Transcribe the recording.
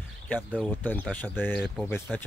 Chiar dă o tentă așa de povestea.